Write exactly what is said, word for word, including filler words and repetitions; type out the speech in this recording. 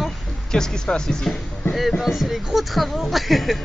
Qu'est-ce qui se passe ici? Eh ben, c'est les gros travaux.